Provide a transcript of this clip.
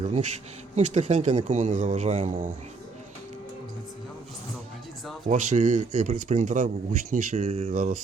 Ми ж тихенько нікому не заважаємо. Дивіться, я вам вже сказав, прийдіть завтра. Ваші спринтера гучніші зараз.